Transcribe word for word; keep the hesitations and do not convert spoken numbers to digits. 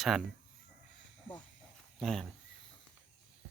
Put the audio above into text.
ฉัน บอก แม่น